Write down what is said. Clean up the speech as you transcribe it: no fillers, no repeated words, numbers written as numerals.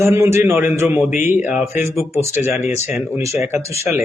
প্রধানমন্ত্রী নরেন্দ্র মোদী ফেসবুক পোস্টে জানিয়েছেন, 1971 সালে।